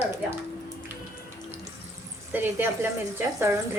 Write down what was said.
तळूया. तर इथे आपल्या मिरच्या तळून.